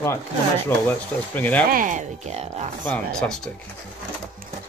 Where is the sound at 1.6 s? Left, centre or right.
Right.